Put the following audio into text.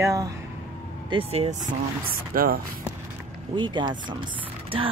Yeah, this is some stuff. We got some stuff.